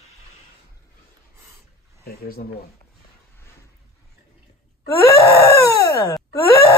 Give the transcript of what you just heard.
Okay, here's number one.